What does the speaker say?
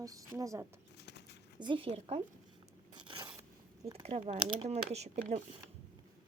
Назад. Зефірка. Відкриваємо. Я думаю, що під.